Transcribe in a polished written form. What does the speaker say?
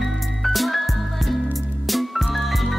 (no speech)